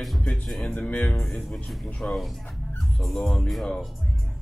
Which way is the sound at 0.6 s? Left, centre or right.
Centre.